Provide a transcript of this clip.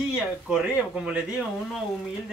Corría, como le digo, uno humilde.